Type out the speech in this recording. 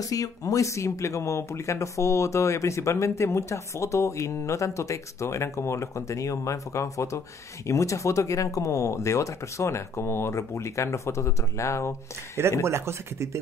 Así, muy simple, como publicando fotos, principalmente muchas fotos y no tanto texto, eran como los contenidos más enfocados en fotos, y muchas fotos que eran como de otras personas, como republicando fotos de otros lados. Era como las cosas que a ti te